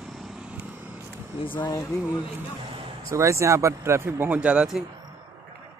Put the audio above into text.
So guys यहाँ पर traffic बहुत ज़्यादा थी।